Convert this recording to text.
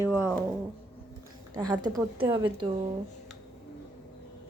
Wow, হাতে পরতে হবে তো।